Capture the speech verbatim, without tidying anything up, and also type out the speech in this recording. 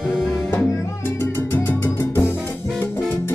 (no speech)